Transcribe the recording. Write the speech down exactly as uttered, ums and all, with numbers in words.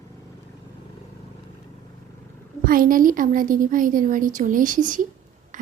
Finally আমরা দিদিভাইদের বাড়ি চলে এসেছি।